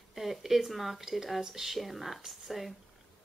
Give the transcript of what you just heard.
It is marketed as sheer matte, so.